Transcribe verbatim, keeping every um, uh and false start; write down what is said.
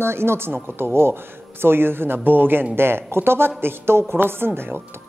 な命のことをそういうふうな暴言で、言葉って人を殺すんだよと。